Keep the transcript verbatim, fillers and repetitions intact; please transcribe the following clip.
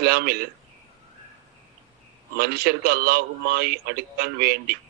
ഇസ്ലാമിൽ മനുഷ്യർക്ക് അള്ളാഹുമായി അടുക്കാൻ വേണ്ടി.